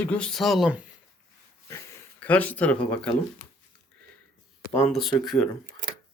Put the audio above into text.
Göz sağlam. Karşı tarafa bakalım. Bandı söküyorum.